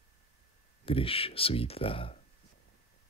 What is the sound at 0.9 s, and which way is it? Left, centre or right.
Speech, centre.